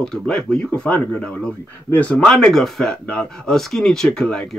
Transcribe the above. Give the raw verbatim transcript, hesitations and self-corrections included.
Fucked up life, but you can find a girl that will love you. Listen, my nigga fat, dog. A skinny chick could like him.